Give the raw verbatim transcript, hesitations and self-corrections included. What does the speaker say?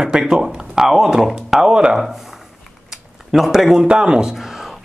Respecto a otro. Ahora, nos preguntamos,